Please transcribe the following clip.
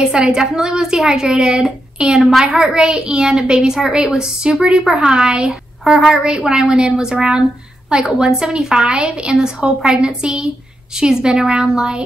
They said I definitely was dehydrated, and my heart rate and baby's heart rate was super duper high. Her heart rate when I went in was around like 175, and this whole pregnancy, she's been around like